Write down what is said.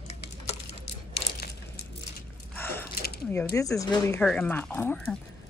Yo, this is really hurting my arm.